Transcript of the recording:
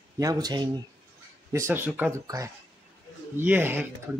यहाँ कुछ है ही नहीं, ये सब सूखा दुखा है। ये है थोड़ी।